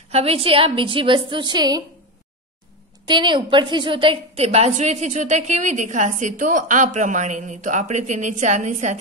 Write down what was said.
હવે જે આ બીજી વસ્તુ છે તેને ઉપરથી જોતા, તે બાજુએથી જોતા કેવી દેખાશે? તો આ પ્રમાણેની. તો આપણે તેને 4ની સાથે.